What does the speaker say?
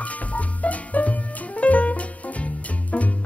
(no speech)